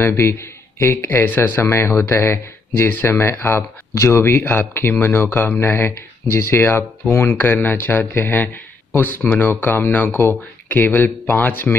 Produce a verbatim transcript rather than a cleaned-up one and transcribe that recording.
भी एक ऐसा समय होता है जिस समय आप जो भी आपकी मनोकामना है जिसे आप पूर्ण करना चाहते हैं, उस मनोकामना को केवल पाँच मिनट।